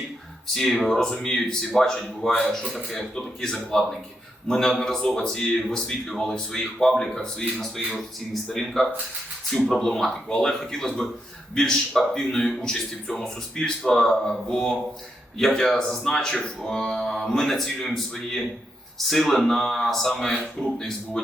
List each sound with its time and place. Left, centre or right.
0.4 s a man's voice: centre